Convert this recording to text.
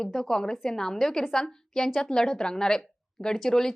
विरुद्ध काँग्रेसचे नामदेव किरसान यांच्यात लढत रंगणार आहे. गडचिरोली.